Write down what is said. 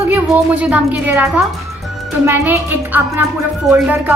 क्योंकि वो मुझे धमकी दे रहा था, तो मैंने एक अपना पूरा फोल्डर का।